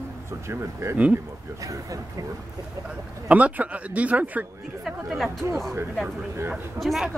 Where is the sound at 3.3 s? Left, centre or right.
Centre.